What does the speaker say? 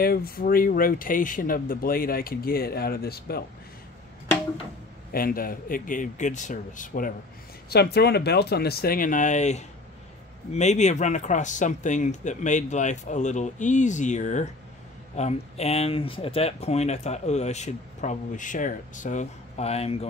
Every rotation of the blade I could get out of this belt. And it gave good service, whatever. So I'm throwing a belt on this thing, and I maybe have run across something that made life a little easier. And at that point I thought, oh, I should probably share it. So I'm going.